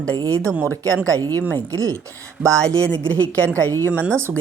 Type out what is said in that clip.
എയ്ത് മുറിക്കാൻ കഴിയുമെങ്കിൽ ബാലിയെ നിഗ്രഹിക്കാൻ കഴിയുമെന്ന്.